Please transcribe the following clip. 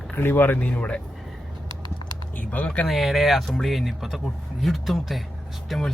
കിളി പറയുന്നതിന് ഇവിടെ. ഇപ്പൊക്കെ നേരെ അസംബ്ലി കഴിഞ്ഞ് ഇപ്പത്തെ എടുത്തു മുത്തേ ഇഷ്ടം പോലെ.